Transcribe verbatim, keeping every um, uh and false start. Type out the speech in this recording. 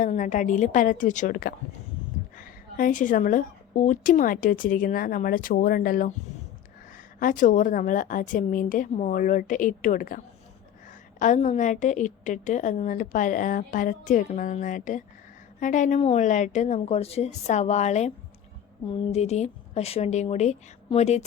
നന്നായിട്ട് അടിയിൽ പരത്തി വെച്ച് കൊടുക്കാം. അതിനുശേഷം നമ്മൾ ഊറ്റി മാറ്റി വെച്ചിരിക്കുന്ന നമ്മുടെ ചോറുണ്ടല്ലോ, ആ ചോറ് നമ്മൾ ആ ചെമ്മീന്റെ മുകളിലോട്ട് ഇട്ട് കൊടുക്കാം. അത് നന്നായിട്ട് ഇട്ടിട്ട് അത് നന്നായിട്ട് പര പരത്തി വെക്കണം നന്നായിട്ട്. എന്നിട്ട് അതിന്റെ മുകളിലായിട്ട് നമുക്ക് കുറച്ച് സവാളയും മുന്തിരിയും കശുവണ്ടിയും കൂടി മൊരിച്ച്.